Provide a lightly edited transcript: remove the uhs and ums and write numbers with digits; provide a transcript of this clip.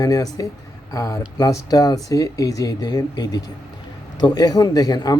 আছে, আর প্লাসটা আছে এই যে দেখেন এইদিকে। তো এখন দেখেন।